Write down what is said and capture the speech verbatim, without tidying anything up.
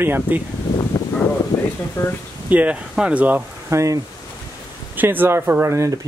Pretty empty. Wanna go to the basement first? Yeah, might as well. I mean, chances are if we're running into people.